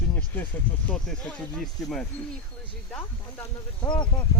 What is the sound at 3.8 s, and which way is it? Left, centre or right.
Speech, left.